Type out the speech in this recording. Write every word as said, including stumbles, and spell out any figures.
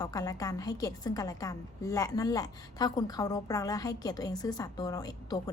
ต่อกันและกันให้เกียรติซึ่งกันและกัน และนั่นแหละ ถ้าคุณเคารพรักและให้เกียรติตัวเองซื่อสัตย์ตัวเราเองตัวคุณ